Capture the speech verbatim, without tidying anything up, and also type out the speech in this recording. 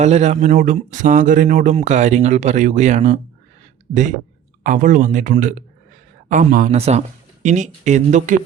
ബാലരാമനോടും സാഗറിനോടും കാര്യങ്ങൾ പറയുകയാണ്. ദേ അവൾ വന്നിട്ടുണ്ട്, ആ മാനസ. ഇനി എന്തൊക്കെ.